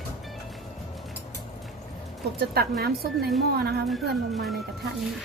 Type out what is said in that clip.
กบจะตักน้ำซุปในหม้อนะคะเพื่อนๆ ลงมาในกระทะนี้